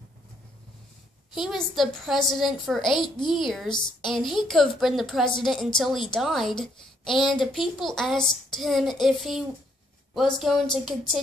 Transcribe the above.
He was the president for 8 years, and he could have been the president until he died. And the people asked him if he was going to continue.